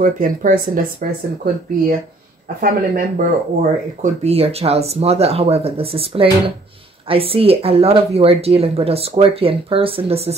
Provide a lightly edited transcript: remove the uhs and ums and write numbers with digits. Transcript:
Scorpion person. This person could be a family member or it could be your child's mother. However, this is plain. I see a lot of you are dealing with a Scorpion person. This is